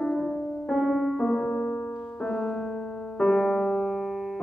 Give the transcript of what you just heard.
(no speech)